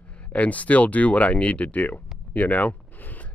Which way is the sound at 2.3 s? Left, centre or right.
Left.